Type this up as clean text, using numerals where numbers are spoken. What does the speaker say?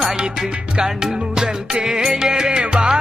ஆயிற்று கண்ணுதல் சேயரே.